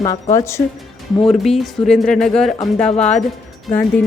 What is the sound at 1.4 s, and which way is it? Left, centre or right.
A woman's voice, centre.